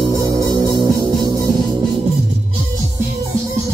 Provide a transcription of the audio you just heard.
(no speech)